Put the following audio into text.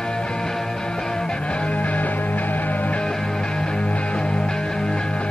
(no speech)